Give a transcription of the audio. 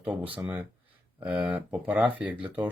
Автобусами по парафіях для того,